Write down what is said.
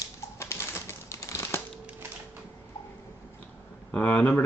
Number